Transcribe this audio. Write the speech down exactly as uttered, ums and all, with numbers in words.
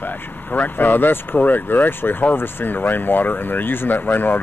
Fashion, correct? Uh, that's correct. They're actually harvesting the rainwater, and they're using that rainwater.